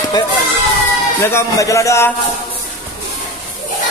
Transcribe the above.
Assalamualaikum, bacalah doa.